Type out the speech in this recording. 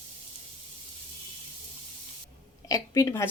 এক পিঠ ভাজা।